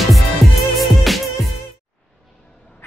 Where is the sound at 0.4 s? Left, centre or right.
Centre.